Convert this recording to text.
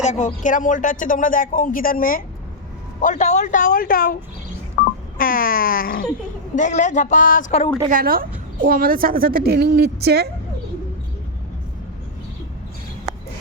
দেখো কেরাম উল্টাচ্ছে, তোমরা দেখো অঙ্কিতার মেয়ে। উল্টা উল্টা উল্টাও। হ্যাঁ দেখলে ঝাপাস করে উল্টে গেল। ও আমাদের সাথে সাথে ট্রেনিং নিচ্ছে।